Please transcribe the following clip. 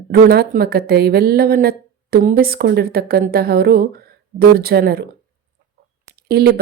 ಋಣಾತ್ಮಕತೆ ಇವೆಲ್ಲವನ್ನ ತುಂಬಿಸ್ಕೊಂಡಿರ್ತಕ್ಕಂತಹವರು ದುರ್ಜನರು. ಇಲ್ಲಿ.